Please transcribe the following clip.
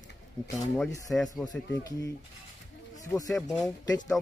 Então, no alicerce você tem que, se você é bom, tente dar o